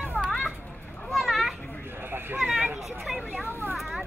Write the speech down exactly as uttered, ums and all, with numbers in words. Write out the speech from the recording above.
我，过来，过来，你是推不了我。